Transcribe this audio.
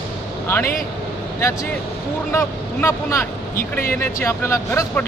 आणि त्याची पूर्ण पुन्हा पुन्हा इकडे येण्याची आपल्याला गरज पडली.